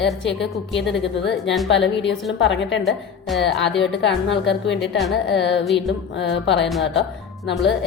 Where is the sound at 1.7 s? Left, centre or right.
Left.